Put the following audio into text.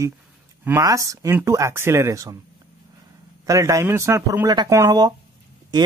ମାସ୍ into ଆକ୍ସିଲରେସନ୍। ତାହେଲେ dimensional ଫର୍ମୁଲାଟା କ'ଣ ହବ?